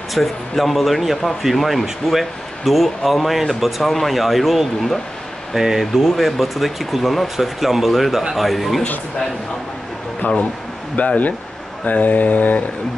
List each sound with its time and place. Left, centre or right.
0.1 s speech: centre
11.0 s speech: left